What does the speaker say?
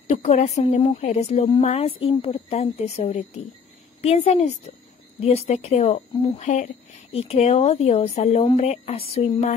Tu corazón de mujer es lo más importante sobre ti. Piensa en esto. Dios te creó mujer y creó Dios al hombre a su imagen.